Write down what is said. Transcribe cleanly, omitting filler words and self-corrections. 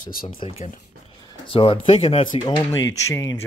I'm thinking. So I'm thinking that's the only change.